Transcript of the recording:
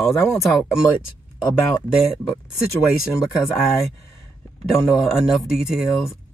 I won't talk much about that situation because I don't know enough details.